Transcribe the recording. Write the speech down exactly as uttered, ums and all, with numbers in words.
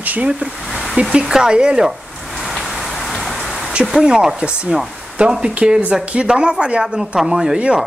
Centímetro e picar ele, ó, tipo nhoque assim, ó. Então piquei eles aqui, dá uma variada no tamanho aí, ó.